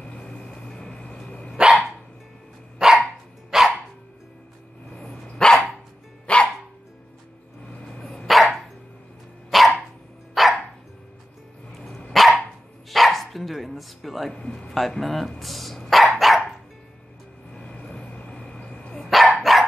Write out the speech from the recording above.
She's been doing this for like 5 minutes.